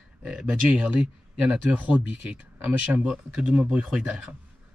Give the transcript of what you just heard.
بەجێ هێڵی یان ئەتوێ خۆت بیکەیت. ئەمەشیان بۆ کردومە بۆی خۆی دایخم.